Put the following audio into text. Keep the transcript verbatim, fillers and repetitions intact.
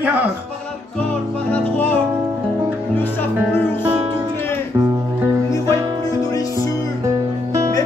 Par l'alcool, par la drogue, ils ne savent plus où se tourner, ils ne voient plus de l'issue. Mais